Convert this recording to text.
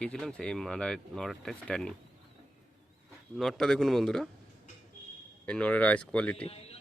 দেখিয়েছিলাম সেই mother নরটা standing. নটটা দেখুন বন্ধুরা, এই নরের আইস কোয়ালিটি।